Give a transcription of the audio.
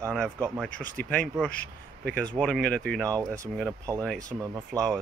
And I've got my trusty paintbrush because what I'm going to do now is I'm going to pollinate some of my flowers.